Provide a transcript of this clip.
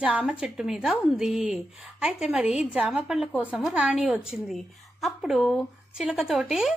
జామ చెట్టు మీద ఉంది. అయితే మరి జామ పళ్ళ కోసము రాణి వచ్చింది. అప్పుడు చిలకతోటి.